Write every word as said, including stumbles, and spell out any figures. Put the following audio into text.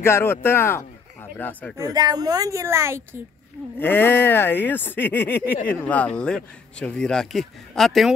Garotão. Um abraço, Arthur. Dá um monte de like. É, aí sim. Valeu. Deixa eu virar aqui. Ah, tem um.